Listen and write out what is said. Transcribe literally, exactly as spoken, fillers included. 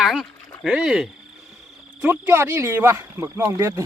งเฮ้ย สุดยอดอีหลีวะหมึกน้องเบ็ดนี่